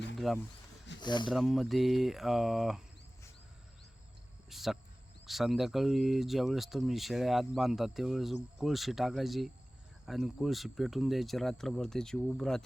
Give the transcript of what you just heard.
Drum, त्या ड्रममध्ये संध्याकाळी ज्यावेळेस तुम्ही शेळ्या आत बांधता त्यावेळेस कोळशी टाकायची आणि कोळशी पेटून द्यायची रात्रभर, त्याची ऊब राहते.